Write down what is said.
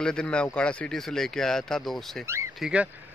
अगले दिन मैं उकाड़ा सिटी से लेके आया था दोस्त से, ठीक है।